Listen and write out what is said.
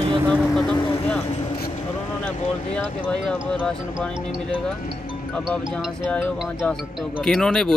जो था वो ख़त्म हो गया और उन्होंने बोल दिया कि भाई अब राशन पानी नहीं मिलेगा, अब आप जहाँ से आए हो वहाँ जा सकते हो घर। किन्होंने?